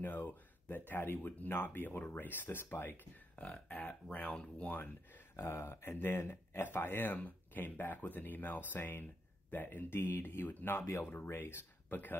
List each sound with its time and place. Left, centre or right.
0.0 s speech: left
3.6 s speech: left
4.3 s speech: centre
5.3 s speech: left
5.9 s speech: left
10.7 s speech: left
11.9 s speech: left